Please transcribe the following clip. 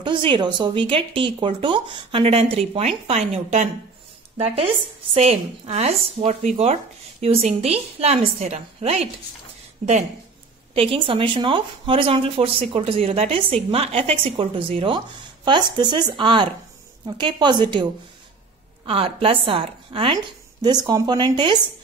To 0. So we get T equal to 103.5 Newton. That is same as what we got using the Lami's theorem, right? Then taking summation of horizontal forces equal to 0, that is sigma Fx equal to 0. First this is R, okay, positive R plus R, and this component is